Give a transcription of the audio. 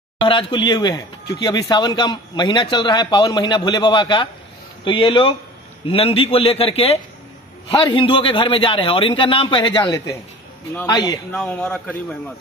महाराज को लिए हुए हैं, क्योंकि अभी सावन का महीना चल रहा है, पावन महीना भोले बाबा का, तो ये लोग नंदी को लेकर के हर हिंदुओं के घर में जा रहे हैं और इनका नाम पहले जान लेते हैं। आइए। नाम हमारा करीम अहमद।